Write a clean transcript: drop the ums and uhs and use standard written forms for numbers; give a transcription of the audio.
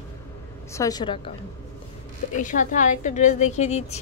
600 টাকা। তো এর সাথে আরেকটা ড্রেস দেখিয়ে দিচ্ছি।